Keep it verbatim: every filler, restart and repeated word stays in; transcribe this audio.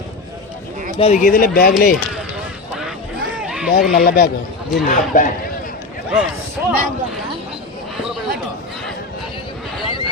అది గీదిలే Bagley, bag నల్ల bag దీన్ని.